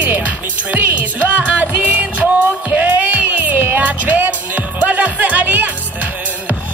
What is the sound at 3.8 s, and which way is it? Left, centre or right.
Music, right.